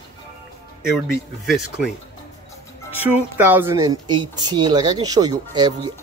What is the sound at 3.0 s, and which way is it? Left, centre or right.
Speech, centre.